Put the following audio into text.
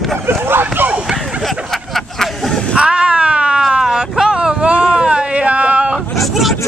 That's what I do. Ah, come on, yo. That's what I do.